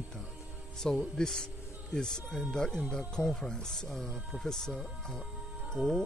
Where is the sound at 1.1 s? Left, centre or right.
Centre.